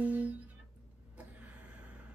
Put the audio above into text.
(no speech)